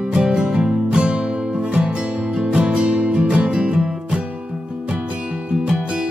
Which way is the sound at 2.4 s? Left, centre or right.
Right.